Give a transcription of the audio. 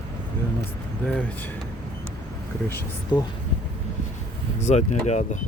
99, криша 100, задня ляда.